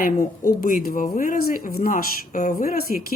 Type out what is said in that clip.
Обидва вирази в наш вираз, який